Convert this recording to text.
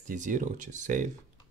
SD0, which is save.